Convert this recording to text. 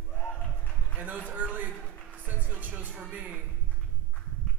And those early Sensefield shows for me.